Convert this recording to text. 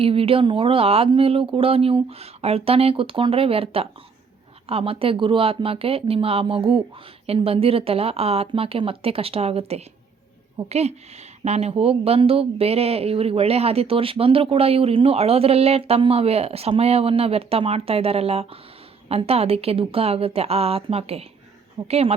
ಈ ವಿಡಿಯೋ ನೋಡೋ ಆದಮೇಲೂ ಕೂಡ ನೀವು ಅಳ್ತಾನೆ ಕೂತ್ಕೊಂಡ್ರೆ ವ್ಯರ್ಥ. ಮತ್ತು ಗುರು ಆತ್ಮಕ್ಕೆ ನಿಮ್ಮ ಆ ಮಗು ಏನು ಬಂದಿರುತ್ತಲ್ಲ, ಆ ಆತ್ಮಕ್ಕೆ ಮತ್ತೆ ಕಷ್ಟ ಆಗುತ್ತೆ. ಓಕೆ, ನಾನು ಹೋಗಿ ಬಂದು ಬೇರೆ ಇವ್ರಿಗೆ ಒಳ್ಳೆ ಹಾದಿ ತೋರಿಸಿ ಬಂದರೂ ಕೂಡ ಇವ್ರು ಇನ್ನೂ ಅಳೋದ್ರಲ್ಲೇ ತಮ್ಮ ಸಮಯವನ್ನು ವ್ಯರ್ಥ ಮಾಡ್ತಾ ಇದ್ದಾರಲ್ಲ ಅಂತ ಅದಕ್ಕೆ ದುಃಖ ಆಗುತ್ತೆ ಆ ಆತ್ಮಕ್ಕೆ. ಓಕೆ.